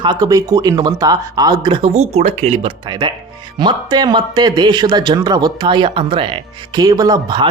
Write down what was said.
ಹಾಕಬೇಕು ಎನ್ನುವಂತ ಆಗ್ರಹವೂ ಕೂಡ ಕೇಳಿ ಬರ್ತಾ ಇದೆ. ಮತ್ತೆ ಮತ್ತೆ ದೇಶದ ಜನರ ಒತ್ತಾಯ ಅಂದ್ರೆ ಕೇವಲ.